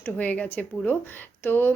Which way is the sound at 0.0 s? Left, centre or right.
Left.